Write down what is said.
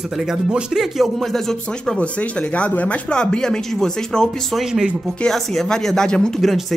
Tá ligado? Mostrei aqui algumas das opções pra vocês, tá ligado? É mais pra abrir a mente de vocês pra opções mesmo, porque, assim, a variedade é muito grande.